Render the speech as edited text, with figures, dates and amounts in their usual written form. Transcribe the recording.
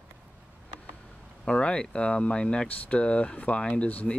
All right, my next find is an